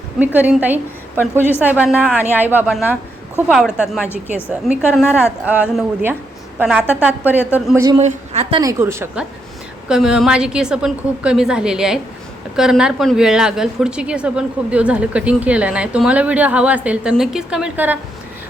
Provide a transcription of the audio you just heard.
मी करीन ताई, पण फौजी साहेबांना आणि आईबाबांना खूप आवडतात माझी केस. मी करणार आज आज न उद्या, पण आता तात्पर्य तर म्हणजे मग आता नाही करू शकत. कमी माझी केसं पण खूप कमी झालेली आहेत. करणार पण वेळ लागेल. पुढची केसं पण खूप दिवस झालं कटिंग केलं नाही. तुम्हाला व्हिडिओ हवा असेल तर नक्कीच कमेंट करा.